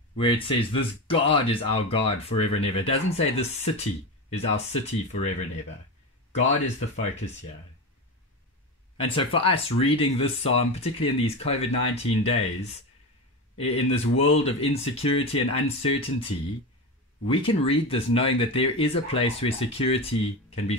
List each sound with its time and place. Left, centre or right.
0.1 s speech: centre
8.9 s speech: centre